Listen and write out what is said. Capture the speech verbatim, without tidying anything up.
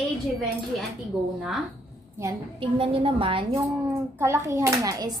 Givenchy Antigona. Yan, tignan nyo naman, yung kalakihan niya is